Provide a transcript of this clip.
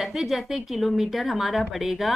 जैसे जैसे किलोमीटर हमारा बढ़ेगा।